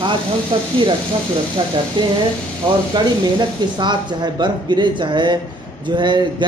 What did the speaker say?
आज हम सबकी रक्षा सुरक्षा करते हैं और कड़ी मेहनत के साथ, चाहे बर्फ गिरे चाहे जो है।